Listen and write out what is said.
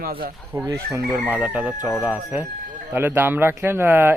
খুবই সুন্দর মাজা টাজা চওড়া আছে। তাহলে দাম রাখলেন।